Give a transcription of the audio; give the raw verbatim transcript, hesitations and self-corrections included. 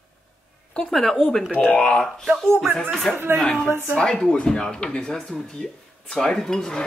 Guck mal da oben bitte. Boah. Da oben müsste Jetzt hast, ich hab, nein, ich hab vielleicht noch was sein. zwei Dosen gehabt und jetzt hast du die zweite Dose, die